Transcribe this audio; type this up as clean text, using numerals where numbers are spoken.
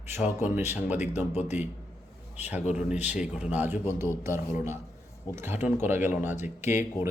সহকর্মী সাংবাদিক দম্পতি সাগর রুনির সেই ঘটনা আজও পর্যন্ত উদ্ধার হলো না, উদ্ঘাটন করা গেল না যে কে।